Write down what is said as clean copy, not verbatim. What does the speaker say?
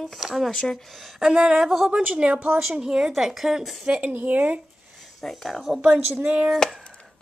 I'm not sure. And then I have a whole bunch of nail polish in here that couldn't fit in here. I got a whole bunch in there.